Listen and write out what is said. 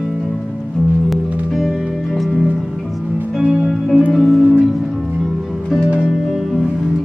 (no speech)